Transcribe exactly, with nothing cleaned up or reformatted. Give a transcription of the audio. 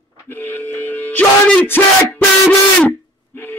Johnny Tech, baby!